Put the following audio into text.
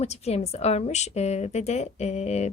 Motiflerimizi örmüş ve de